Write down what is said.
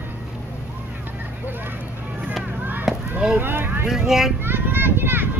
Oh, we won.